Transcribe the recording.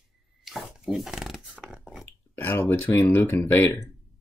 Ooh. Battle between Luke and Vader.